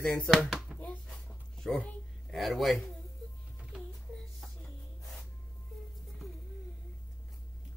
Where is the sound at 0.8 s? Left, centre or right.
Centre.